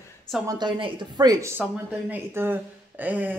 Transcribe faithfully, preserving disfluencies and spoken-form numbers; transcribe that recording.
Someone donated the fridge. Someone donated the uh,